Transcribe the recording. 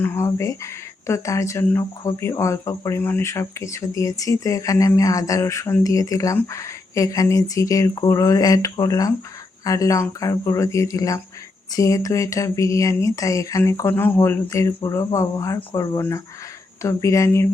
হবে, তো তার জন্য খুবই অল্প পরিমাণে সব কিছু দিয়েছি। তো এখানে আমি আদা রসুন দিয়ে দিলাম, এখানে জিরের গুঁড়ো অ্যাড করলাম আর লঙ্কার গুঁড়ো দিয়ে দিলাম। যেহেতু এটা বিরিয়ানি তাই এখানে কোনো হলুদের গুঁড়ো ব্যবহার করব না। তো বিরিয়ানির।